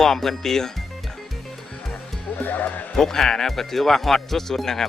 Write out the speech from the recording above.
ฟอร์มเพิ่นปี65นะครับก็ถือว่าฮอตสุดๆนะครับ